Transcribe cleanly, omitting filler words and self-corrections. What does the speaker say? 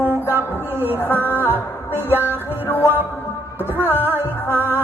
กับพี่ข้าไม่อยากให้รวม ชายคา